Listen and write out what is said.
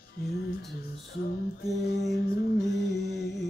You do something to me.